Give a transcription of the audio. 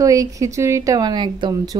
তো এই খিচুড়িটা মানে একদম।